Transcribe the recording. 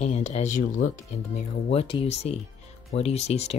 And as you look in the mirror, what do you see? What do you see staring?